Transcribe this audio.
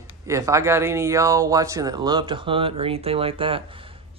If I got any of y'all watching that love to hunt or anything like that,